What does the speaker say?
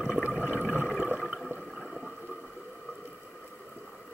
(no speech)